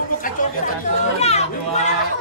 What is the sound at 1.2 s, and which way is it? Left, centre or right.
Speech, centre.